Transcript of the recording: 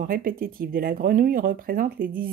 Répétitive de la grenouille représente les